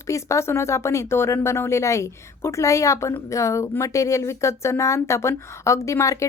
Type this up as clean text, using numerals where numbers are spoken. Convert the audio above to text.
पीसपासूनच आपण हे तोरण बनवलेलं आहे. कुठलाही आपण मटेरियल विकतचं न आणता पण अगदी मार्केट.